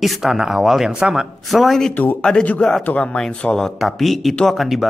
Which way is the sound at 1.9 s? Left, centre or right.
Left.